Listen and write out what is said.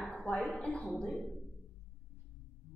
Quite and holding.